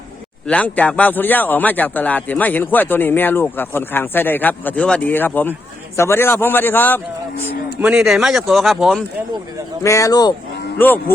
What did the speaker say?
หลังจากบ่าวสุริยะออกมาจากตลาดที่ไม่เห็นควายตัวนี้แม่ลูกกับคนข้างใส่ได้ครับก็ถือว่าดีครับผม สวัสดีครับผมสวัสดีครับ มื่อนี้ได้มาจากตัวครับผม แม่ลูก ลูกผู้